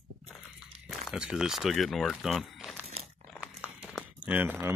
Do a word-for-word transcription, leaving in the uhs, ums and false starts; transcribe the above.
That's because it's still getting worked on. And I'm